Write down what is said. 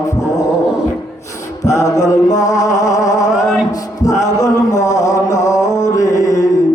পাগল মন, পাগল মন রে।